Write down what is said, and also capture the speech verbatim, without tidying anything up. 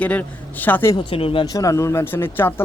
গেটের সাথেই হচ্ছে নূর ম্যানশন। আর নূর ম্যানশনের চারতলা।